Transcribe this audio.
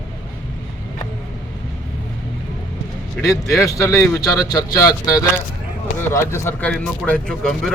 ಇಡೀ ದೇಶದಲ್ಲಿ ಈ ವಿಚಾರ ಚರ್ಚೆ ಆಗ್ತಾ ಇದೆ. ಅದು ರಾಜ್ಯ ಸರ್ಕಾರ ಇನ್ನೂ ಕೂಡ ಹೆಚ್ಚು ಗಂಭೀರ.